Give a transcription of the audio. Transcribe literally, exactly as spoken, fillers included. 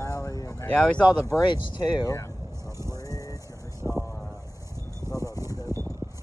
Valley. And Yeah, we saw the bridge too. Yeah. Saw the bridge, and we saw, uh, saw the, the